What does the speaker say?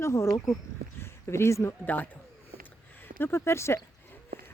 Року в різну дату. Ну, по-перше,